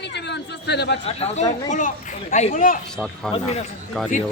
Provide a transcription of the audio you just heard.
શાખાના કાર્ય.